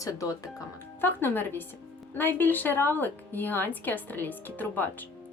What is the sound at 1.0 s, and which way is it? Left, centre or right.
A woman's voice, left.